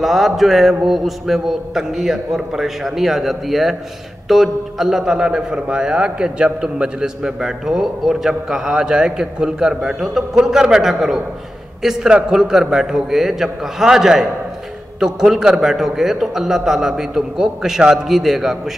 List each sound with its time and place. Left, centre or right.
0.0 s a man's voice: centre